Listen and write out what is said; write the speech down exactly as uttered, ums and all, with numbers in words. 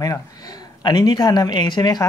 ให้หน่อย อันนี้นิทานทำเองใช่ไหมคะ